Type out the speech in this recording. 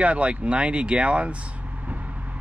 Got like 90 gallons.